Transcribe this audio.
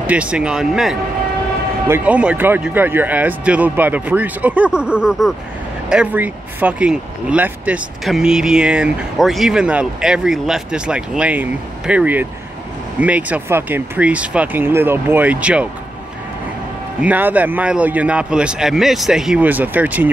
Dissing on men. Like, oh my god, you got your ass diddled by the priest. Every fucking leftist comedian, or even every leftist, like, lame, period, makes a fucking priest fucking little boy joke. Now that Milo Yiannopoulos admits that he was a 13-year-old